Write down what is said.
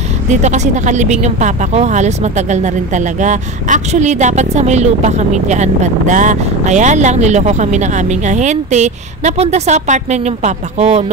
Dito kasi nakalibing yung papa ko, halos matagal na rin talaga. Actually, dapat sa may lupa kami diyan banda. Kaya lang, niloko kami ng aming ahente, napunta sa apartment yung papa ko.